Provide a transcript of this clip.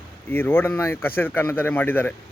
ಈ ರೋಡನ್ನು ಕಸದ ಕಾರಣತಾರೆ ಮಾಡಿದ್ದಾರೆ.